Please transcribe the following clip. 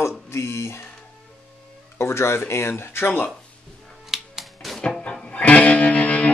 The overdrive and tremolo.